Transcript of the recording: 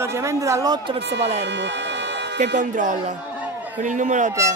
Velocemente dall'8 verso Palermo, che controlla con il numero 3.